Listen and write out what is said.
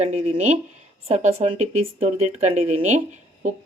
ಇಟ್ಕೊಂಡಿದ್ದೀನಿ. ಸ್ವಲ್ಪ ಶುಂಠಿ ಪೀಸ್ ತುರಿದಿಟ್ಕೊಂಡಿದ್ದೀನಿ. ಉಪ್ಪು.